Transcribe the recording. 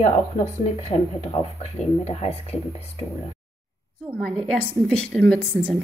Hier auch noch so eine Krempe draufkleben mit der Heißklebepistole. So, meine ersten Wichtelmützen sind